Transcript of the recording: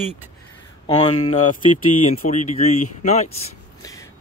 Heat on 50 and 40 degree nights.